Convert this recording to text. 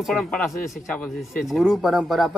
परम्परा से जे शिक्षा से गुरु परम्परा।